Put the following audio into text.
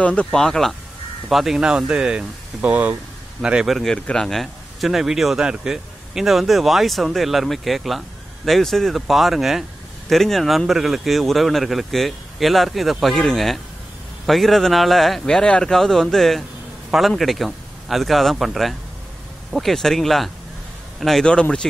வந்து பார்க்கலாம். பார்த்தீங்கன்னா வந்து இப்போது நிறைய பேர் இங்கே இருக்கிறாங்க. சின்ன வீடியோ தான் இருக்குது. இந்த வந்து வாய்ஸை வந்து எல்லாருமே கேட்கலாம். தயவுசெய்து இதை பாருங்கள். தெரிஞ்ச நண்பர்களுக்கு, உறவினர்களுக்கு எல்லாருக்கும் இதை பகிருங்க. பகிர்றதுனால வேறு யாருக்காவது வந்து பலன் கிடைக்கும். அதுக்காக தான் பண்ணுறேன். ஓகே, சரிங்களா? நான் இதோட முடிச்சு.